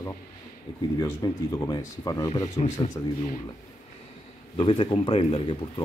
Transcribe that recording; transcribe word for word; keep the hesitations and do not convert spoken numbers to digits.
No? E quindi vi ho smentito come si fanno le operazioni senza dire nulla. Dovete comprendere che purtroppo